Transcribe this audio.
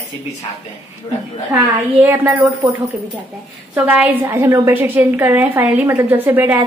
ऐसे बिछाते हैं। हाँ, ये अपना लोट पोट होके बिछाते हैं। सो गाइज आज हम लोग बेडशीट चेंज कर रहे हैं फाइनली। मतलब जब से बेड आया।